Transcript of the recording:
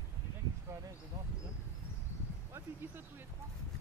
Déjà qu'ils soient à l'aise dedans, c'est bien. Ouais, puis qu'ils sautent tous les trois.